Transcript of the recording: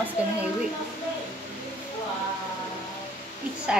Mas kanahiwi. It's.